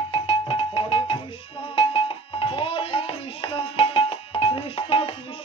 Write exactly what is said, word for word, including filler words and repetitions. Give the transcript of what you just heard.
Hare Krishna Hare Krishna Krishna Krishna.